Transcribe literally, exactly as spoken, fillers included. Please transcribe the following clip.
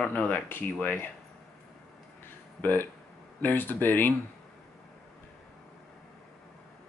Don't know that keyway, but there's the bitting.